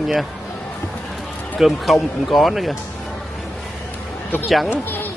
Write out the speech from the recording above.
Nha. Cơm không cũng có nữa kìa. Cơm trắng.